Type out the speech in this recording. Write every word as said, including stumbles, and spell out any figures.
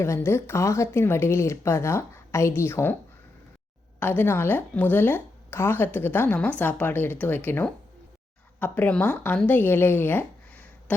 வந்து காகத்தின் வடிவில் இருப்பதா ஐதீகம். அதனால் முதல்ல காகத்துக்கு தான் நம்ம சாப்பாடு எடுத்து வைக்கணும். அப்புறமா அந்த இலையை.